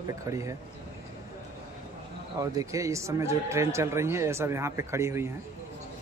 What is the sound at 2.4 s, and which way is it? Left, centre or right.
Speech, centre.